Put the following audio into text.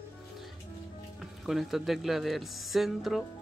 Con esta tecla del centro.